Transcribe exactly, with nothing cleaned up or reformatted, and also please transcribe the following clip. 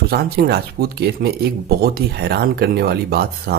Sushant Singh Rajput case में एक बहुत ही हैरान करने वाली बात सामने।